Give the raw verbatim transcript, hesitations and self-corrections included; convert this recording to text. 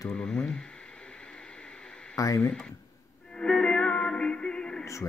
El volumen. A M. Suena.